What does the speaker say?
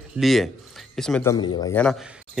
लिए इसमें दम नहीं है भाई, है ना।